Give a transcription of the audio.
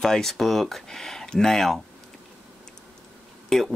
Facebook. Now, it